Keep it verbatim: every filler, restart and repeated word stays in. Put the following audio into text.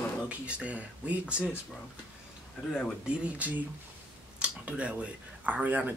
Low key stand. We exist, bro. I do that with D D G. I do that with Ariana.